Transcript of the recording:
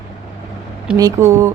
మీకు.